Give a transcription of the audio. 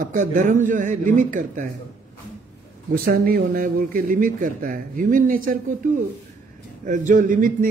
आपका धर्म जो है लिमिट करता है, गुस्सा नहीं होना है बोल के लिमिट करता है। ह्यूमन नेचर को तो जो लिमिट नहीं।